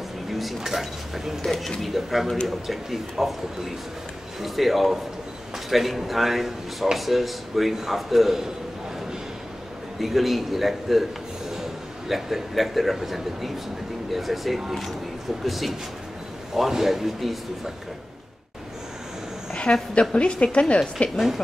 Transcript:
Reducing crime. I think that should be the primary objective of the police. Instead of spending time, resources, going after legally elected representatives, I think, as I said, they should be focusing on their duties to fight crime. Have the police taken a statement from